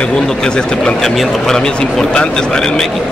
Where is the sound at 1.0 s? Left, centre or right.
Centre.